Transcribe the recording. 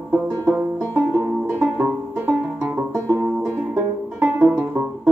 (no speech)